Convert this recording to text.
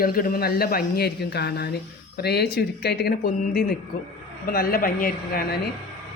കുട്ടികൾക്ക് ഇടുമ്പോൾ നല്ല ഭംഗിയായിരിക്കും കാണാൻ. കുറേ ചുരുക്കമായിട്ട് ഇങ്ങനെ പൊന്തി നിൽക്കും. അപ്പോൾ നല്ല ഭംഗിയായിരിക്കും കാണാൻ.